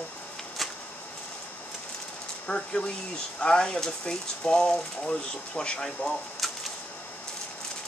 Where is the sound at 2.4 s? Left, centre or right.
Left.